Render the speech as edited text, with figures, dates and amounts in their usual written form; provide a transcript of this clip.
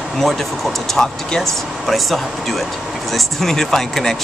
More difficult to talk to guests, but I still have to do it because I still need to find connections.